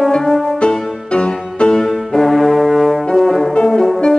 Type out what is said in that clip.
(no speech)